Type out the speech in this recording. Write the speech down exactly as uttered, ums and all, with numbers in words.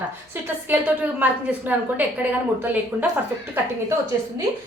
So ఇట్లా scale తోటి marking చేసుకున్నారు అనుకోండి, ఎక్కడే కానీ ముడతలు లేకుండా పర్ఫెక్ట్ కటింగ్ అయితే వచ్చేస్తుంది.